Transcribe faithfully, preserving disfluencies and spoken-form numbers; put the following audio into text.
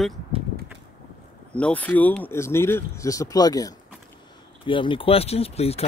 No fuel is needed, it's just a plug-in. If you have any questions, please contact.